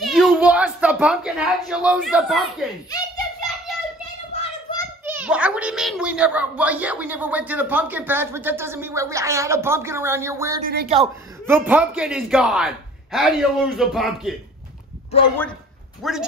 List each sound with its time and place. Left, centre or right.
0.0 s a woman's voice: centre
4.3 s child singing: centre
5.0 s a woman's voice: centre